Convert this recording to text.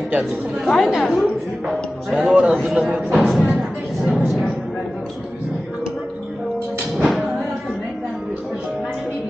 Geldik. Aynen. Ben o ara hazırlanıyordum.